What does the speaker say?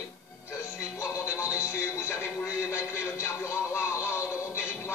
Je suis profondément déçu. Vous avez voulu évacuer le carburant noir hors de mon territoire.